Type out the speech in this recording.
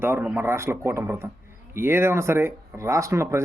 దారుణం మన రాష్ట్రంలో కూటమి ప్రభుత్వం. ఏదేమైనా సరే రాష్ట్రంలో ప్రజలు.